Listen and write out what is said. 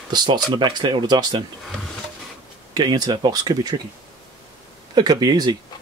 The slots in the back let all the dust in. Getting into that box could be tricky. It could be easy.